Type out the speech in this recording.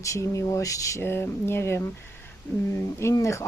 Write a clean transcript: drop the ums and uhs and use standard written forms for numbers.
miłość, nie wiem, innych.